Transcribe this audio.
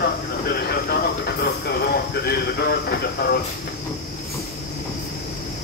Следующая остановка Петровская-Разумовская, дверь закрывается, будьте осторожны.